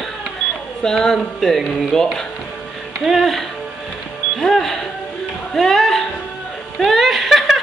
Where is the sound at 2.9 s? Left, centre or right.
Centre.